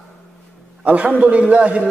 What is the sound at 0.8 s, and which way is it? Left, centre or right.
A man's voice, right.